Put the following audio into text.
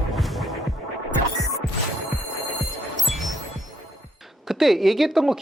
그때 얘기했던 거.